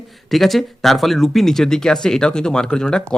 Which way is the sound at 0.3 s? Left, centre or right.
Centre.